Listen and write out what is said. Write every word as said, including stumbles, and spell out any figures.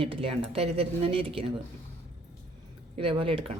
ഇട്ടില്ല കണ്ടോ, തരി തരി തന്നെ ഇരിക്കുന്നത്. ഇതേപോലെ എടുക്കണം.